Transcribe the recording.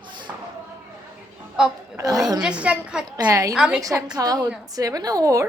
Injection খাচ্ছি। হ্যাঁ, injection খাওয়া হচ্ছে, মানে ওর।